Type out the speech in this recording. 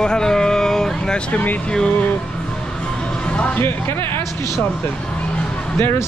Hello, nice to meet you. Yeah, can I ask you something? There is